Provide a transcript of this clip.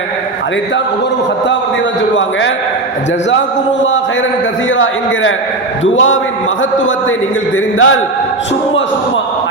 அதைத்தான் உமர் ஹத்தாப் ரலியல்லாஹு சொல்லுவாங்க, ஜஸாக்குமுல்லாஹ் கைரன் கசீரா என்கிற துவாவின் மகத்துவத்தை நீங்கள் தெரிந்தால் சும்மா சும்மா.